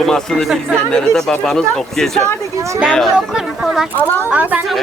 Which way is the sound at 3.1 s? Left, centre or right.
Centre.